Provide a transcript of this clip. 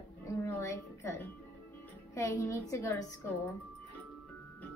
In real life, he could. Okay, he needs to go to school.